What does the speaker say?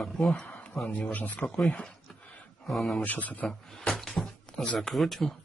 Ладно, неважно с какой. Главное, мы сейчас это закрутим.